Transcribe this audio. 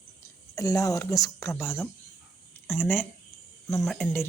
എല്ലാവർക്കും സുപ്രഭാതം. അങ്ങനെ നമ്മൾ എന്റെ.